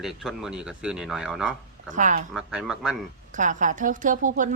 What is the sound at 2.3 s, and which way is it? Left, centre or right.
Speech, centre.